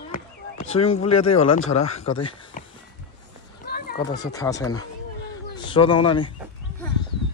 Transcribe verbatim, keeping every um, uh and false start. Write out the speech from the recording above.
Swimming pool यतै होला नि छोरा, कतै कता छ थाहा छैन, सोधौँला नि।